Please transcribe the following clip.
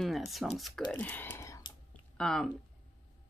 That smells good.